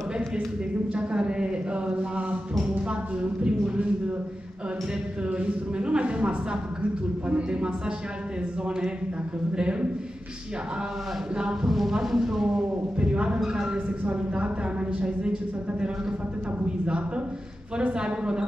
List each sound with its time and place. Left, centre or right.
0.9 s a sound: right
5.4 s speech: right
9.6 s speech: right
11.6 s speech: centre
13.0 s speech: right
13.8 s a woman's voice: right
16.6 s speech: right